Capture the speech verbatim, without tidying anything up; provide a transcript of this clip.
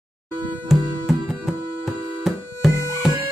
(no speech)